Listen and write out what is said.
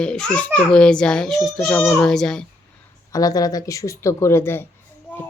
সুস্থ হয়ে যায়, সুস্থ সবল হয়ে যায়, আল্লাহ তাআলা তাকে সুস্থ করে দেয়।